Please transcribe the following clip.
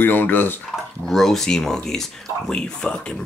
We don't just grow sea monkeys, we fucking